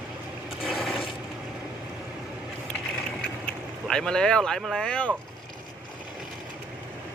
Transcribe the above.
ไหลมาแล้วไหลมาแล้ว